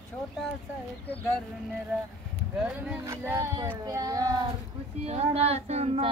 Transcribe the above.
छोटा सा एक घर मेरा, घर में मिला प्यार, खुशियों का संसार।